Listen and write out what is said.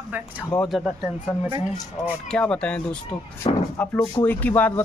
बहुत ज़्यादा टेंशन में थे। और क्या बताएं दोस्तों, आप लोग को एक ही बात।